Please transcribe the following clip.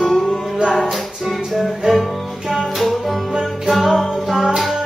และที่เธอเห็นแค่ฝุ่นมันเข้าตา